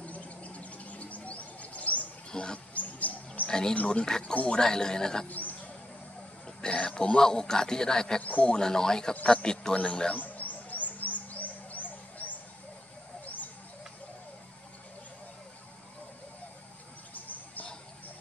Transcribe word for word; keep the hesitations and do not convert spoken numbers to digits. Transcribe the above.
นะครับ อันนี้ลุ้นแพ็คคู่ได้เลยนะครับ แต่ผมว่าโอกาสที่จะได้แพ็คคู่นะน้อยครับถ้าติดตัวหนึ่งแล้ว